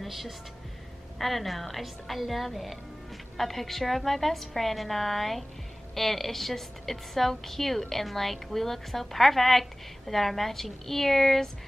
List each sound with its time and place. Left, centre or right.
0.0 s a woman's voice: centre